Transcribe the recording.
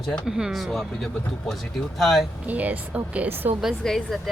છે. સો આપણી જો બધું પોઝિટિવ થાય. Yes, okay. સો બસ ગાઈઝ.